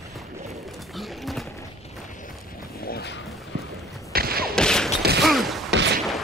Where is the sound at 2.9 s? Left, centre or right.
Left.